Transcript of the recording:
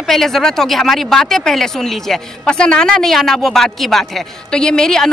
पहले ज़रूरत होगी, हमारी बातें पहले सुन लीजिए, पसंद आना नहीं आना वो बात की बात है। तो ये मेरी।